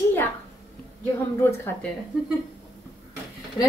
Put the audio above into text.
जो हम रोज खाते हैं।